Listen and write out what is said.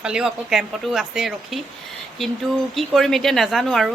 ফালেও আকৌ কেম্পতো আছে ৰখি। কিন্তু কি কৰিম এতিয়া নাজানো আৰু।